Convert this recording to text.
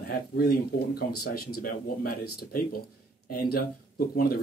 Have really important conversations about what matters to people. And look, one of the